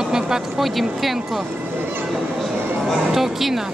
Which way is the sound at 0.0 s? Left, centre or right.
Centre.